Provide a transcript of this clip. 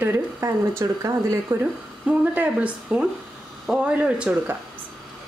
ഒരു പാൻ വെച്ച് കൊടുക്കുക. അതിലേക്കൊരു 3 table spoon oil ഒഴിച്ചു കൊടുക്കുക.